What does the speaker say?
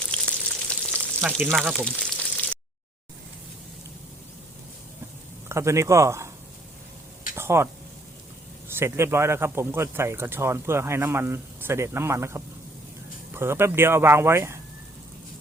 น่ากินมากครับผม ครับตัวนี้ก็ ทอด เสร็จเรียบร้อยแล้วครับ ผมก็ใส่กระชอนเพื่อให้น้ำมันเสด็จน้ำมันนะครับ เผลอแป๊บเดียวเอาวางไว้